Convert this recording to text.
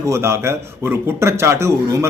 ஒரு குற்றச்சாட்டு, ஒரு.